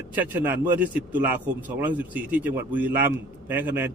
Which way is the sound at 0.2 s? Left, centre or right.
Centre.